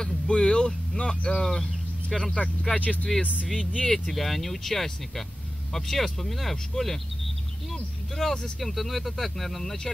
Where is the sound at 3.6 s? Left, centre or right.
Left.